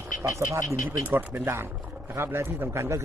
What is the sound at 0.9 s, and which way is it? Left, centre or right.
A man's voice, right.